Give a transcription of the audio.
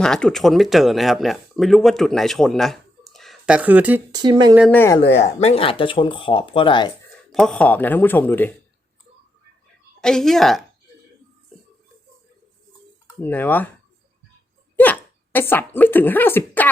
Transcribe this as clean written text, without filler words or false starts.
หาจุดชนไม่เจอนะครับเนี่ยไม่รู้ว่าจุดไหนชนนะ แต่คือที่แม่งแน่ๆเลยอ่ะแม่งอาจจะชนขอบก็ได้ เพราะขอบเนี่ยท่านผู้ชมดูดิ ไอ้เหี้ย ไหนวะ เนี่ย ไอสัตว์ไม่ถึง